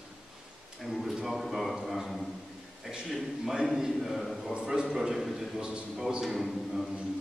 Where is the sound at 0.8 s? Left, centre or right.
Centre.